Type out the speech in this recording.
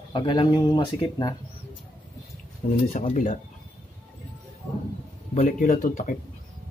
Pag alam nyo masikip na, ganun din sa kabila, balik nyo lang itong takip.